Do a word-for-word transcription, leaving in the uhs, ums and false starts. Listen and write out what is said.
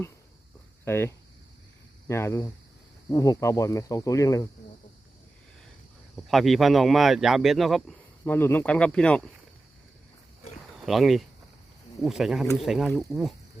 ใส่ หญ้าดู อู้หกปลาบอลไหมสองตัวเลี้ยงเลย พาพี่พาน้องมายามเบ็ดเนาะครับ มาหลุดน้ำกันครับพี่น้อง หลังนี้ อู้ใส่งานอยู่ใส่งานอยู่อู้